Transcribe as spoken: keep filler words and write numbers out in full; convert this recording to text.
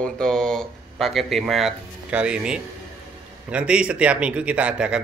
Untuk paket hemat kali ini, nanti setiap minggu kita adakan.